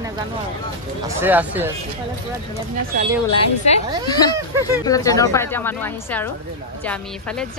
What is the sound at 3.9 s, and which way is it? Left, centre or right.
Speech, centre.